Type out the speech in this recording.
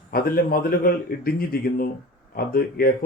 അതിലെ മതിലുകൾ ഇടിഞ്ഞിരിക്കുന്നു. അത്.